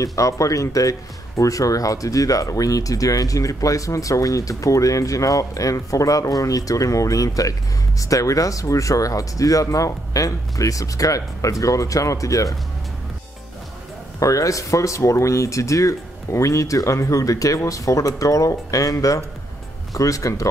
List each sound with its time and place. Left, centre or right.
0.0 s speech: left
14.2 s speech: left